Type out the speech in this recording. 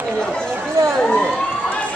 Get out of here.